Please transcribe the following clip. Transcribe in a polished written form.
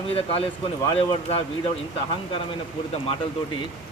మీద కాలేసుకొని వాడెవడరా వీడెవడు, ఇంత అహంకారమైన పూరిత మాటలతోటి.